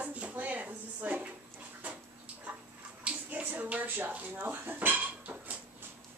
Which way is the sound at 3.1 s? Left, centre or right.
Right.